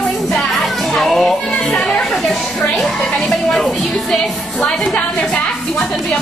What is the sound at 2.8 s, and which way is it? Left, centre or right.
Speech, centre.